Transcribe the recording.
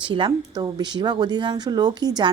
ছিলাম। তো বেশিরভাগ অধিকাংশ লোকই জানে।